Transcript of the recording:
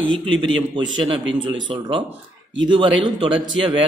Equilibrium position அப்படின்னு சொல்லி சொல்கிறோம். இதுவரையிலும் தொடர்ச்சியாக வேலை.